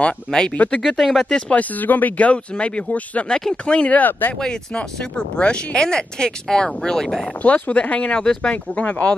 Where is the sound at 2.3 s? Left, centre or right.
Left.